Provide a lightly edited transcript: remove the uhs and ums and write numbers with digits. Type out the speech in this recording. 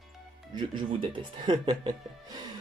Je vous déteste.